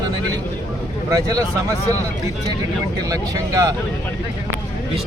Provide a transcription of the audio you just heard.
ప్రజల సమస్యలను తీర్చేటటువంటి లక్ష్యంగా.